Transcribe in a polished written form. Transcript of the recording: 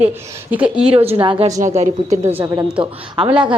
ఇక ఈ రోజు నాగార్జున గారి పుట్టినరోజు అవ్వడంతో అమలా గారు.